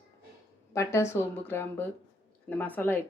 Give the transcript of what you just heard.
பட்டை, சோம்பு, கிராம்பு, இந்த மசாலா.